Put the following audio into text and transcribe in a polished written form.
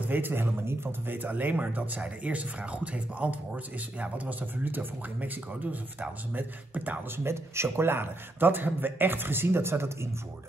Dat weten we helemaal niet, want we weten alleen maar dat zij de eerste vraag goed heeft beantwoord. Is, ja, wat was de valuta vroeger in Mexico? Dus betaalden ze met chocolade. Dat hebben we echt gezien dat zij dat invoerden.